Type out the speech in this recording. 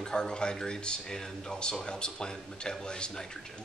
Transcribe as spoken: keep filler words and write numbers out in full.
Carbohydrates and also helps the plant metabolize nitrogen.